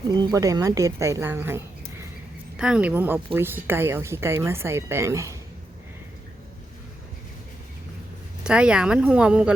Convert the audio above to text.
บุ๋มบ่ได้มาเด็ดใบล่างให้ ทางนี้บุ๋มเอาปุ๋ยขี้ไก่เอาขี้ไก่มาใส่แปลงนี่ สายยางมันรั่วบุ๋มก็